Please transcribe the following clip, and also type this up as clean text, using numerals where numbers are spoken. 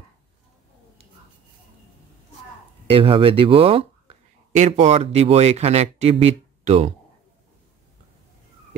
এভাবে দিব। এরপর দিব এখানে একটি বৃত্ত।